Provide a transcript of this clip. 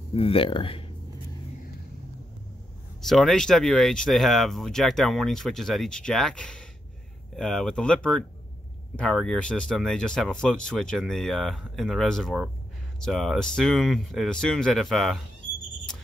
There. So on HWH, they have jack down warning switches at each jack. With the Lippert PowerGear system, they just have a float switch in the reservoir. So it assumes that if a